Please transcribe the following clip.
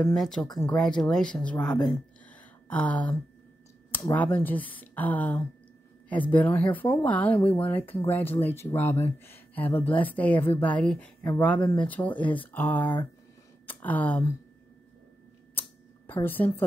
Mitchell, congratulations, Robin. Robin just has been on here for a while, and we want to congratulate you, Robin. Have a blessed day, everybody. And Robin Mitchell is our person for